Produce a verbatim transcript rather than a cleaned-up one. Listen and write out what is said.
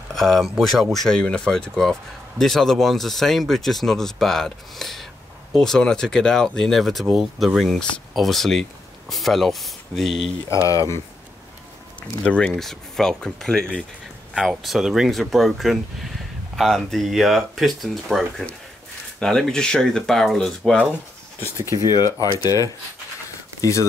um, which I will show you in a photograph. This other one's the same, but just not as bad. Also, when I took it out, the inevitable, the rings obviously fell off. The, um, the rings fell completely out. So the rings are broken and the uh, piston's broken. Now let me just show you the barrel as well, just to give you an idea. These are